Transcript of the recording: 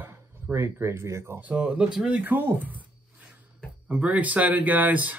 Great, great vehicle. So it looks really cool. I'm very excited, guys.